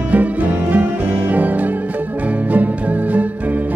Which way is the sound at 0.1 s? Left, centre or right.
Right.